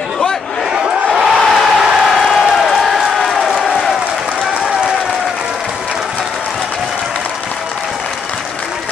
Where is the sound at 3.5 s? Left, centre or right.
Centre.